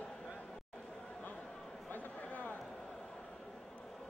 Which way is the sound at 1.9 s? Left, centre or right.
Left.